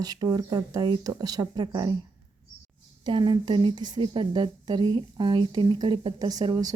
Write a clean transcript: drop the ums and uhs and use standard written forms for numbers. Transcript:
Store करता येतो अशा प्रकारे. त्यानंतर तिसरी पद्धत, तरी इथे मी कढीपत्ता सर्व.